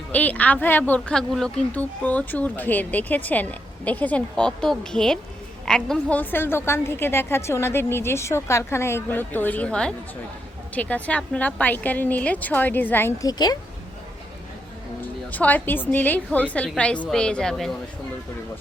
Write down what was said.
এই আভায়া বোরখাগুলো কিন্তু প্রচুর ঘের, দেখেছেন দেখেছেন কত ঘের। একদম হোলসেল দোকান থেকে দেখাচ্ছে, ওনাদের নিজস্ব কারখানায় এগুলো তৈরি হয়। ঠিক আছে, আপনারা পাইকারি নিলে 6 ডিজাইন থেকে 6 পিস নিলেই হোলসেল প্রাইস পেয়ে যাবেন। অনেক সুন্দর করে।